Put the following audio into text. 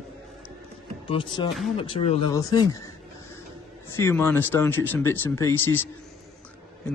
But that looks a real level thing. A few minor stone chips and bits and pieces in